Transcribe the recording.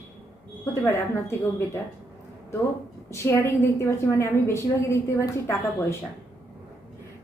হতে পারে আপনার থেকেও বেটার। তো শেয়ারিং দেখতে পাচ্ছি, মানে আমি বেশিরভাগই দেখতে পাচ্ছি টাকা পয়সা।